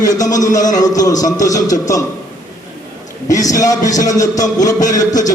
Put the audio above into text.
ఎంతమంది ఉన్నారని అడుగుతున్నారు. సంతోషం, చెప్తాం. బీసీలా బీసీలు అని చెప్తాం. కుల పేరు చెప్తే.